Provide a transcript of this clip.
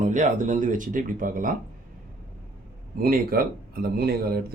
இல்லையா, அதுலேருந்து வச்சுட்டு இப்படி பார்க்கலாம். 3.25, அந்த 3.25 எடுத்து.